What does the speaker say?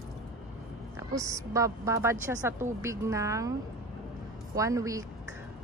Tapos babad siya sa tubig ng 1 week.